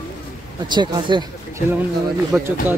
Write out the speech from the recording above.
अच्छे खासे खिलौने हैं बच्चों का।